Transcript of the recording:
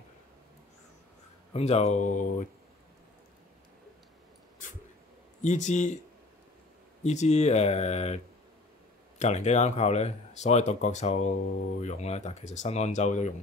咁就依支格靈機關炮咧，所謂獨角獸用啦，但其實新安洲都用。